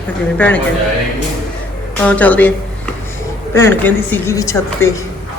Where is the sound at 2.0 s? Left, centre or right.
Centre.